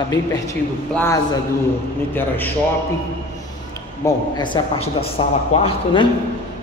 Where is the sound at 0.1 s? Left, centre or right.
Centre.